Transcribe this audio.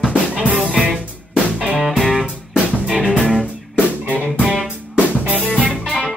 (no speech)